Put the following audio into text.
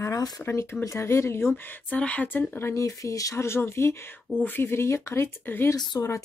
راني كملتها غير اليوم. صراحة راني في شهر جونفي وفيفري قريت غير السورة.